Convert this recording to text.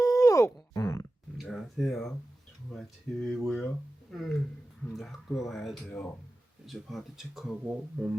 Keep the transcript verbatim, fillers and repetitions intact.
음. 안녕하세요. 좋은 아침이고요. 음. 이제 학교 가야 돼요. 이제 body check하고 몸.